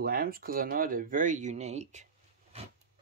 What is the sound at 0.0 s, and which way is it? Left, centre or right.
Speech, right.